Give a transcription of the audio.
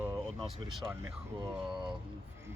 Одна з вирішальних.